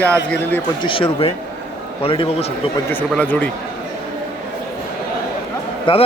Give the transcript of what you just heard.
आज गेलेली आहे 2500 रुपये. क्वालिटी बघू शकतो, 25 रुपयाला जोडी. दादा.